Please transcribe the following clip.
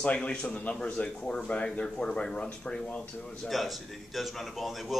Like, at least from the numbers, their quarterback runs pretty well too. Is that He does. He does run the ball, and they will.